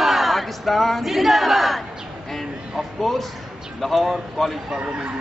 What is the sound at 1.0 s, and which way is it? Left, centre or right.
Battle cry, centre.